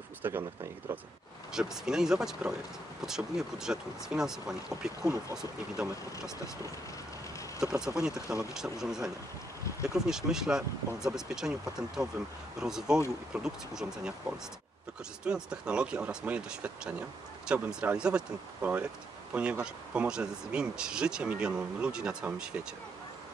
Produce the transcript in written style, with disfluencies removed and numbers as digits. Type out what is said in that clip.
Ustawionych na ich drodze. Żeby sfinalizować projekt, potrzebuję budżetu na sfinansowanie opiekunów osób niewidomych podczas testów, dopracowanie technologiczne urządzenia, jak również myślę o zabezpieczeniu patentowym rozwoju i produkcji urządzenia w Polsce. Wykorzystując technologię oraz moje doświadczenie, chciałbym zrealizować ten projekt, ponieważ pomoże zmienić życie milionom ludzi na całym świecie.